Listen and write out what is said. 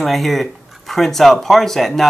Right here prints out parts at. Now